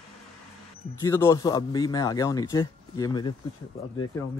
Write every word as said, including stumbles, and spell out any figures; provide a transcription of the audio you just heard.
जी तो दोस्तों अभी मैं आ गया हूँ नीचे, ये मेरे कुछ आप देख रहे होंगे।